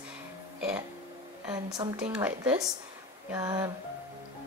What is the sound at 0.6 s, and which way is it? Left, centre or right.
Speech, centre.